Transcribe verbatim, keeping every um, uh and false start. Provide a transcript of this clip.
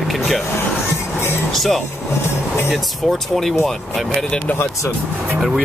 It can get. So, it's four twenty-one. I'm headed into Hudson, and we